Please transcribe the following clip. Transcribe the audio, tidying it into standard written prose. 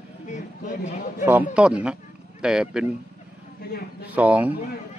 สองต้นนะแต่เป็น สอง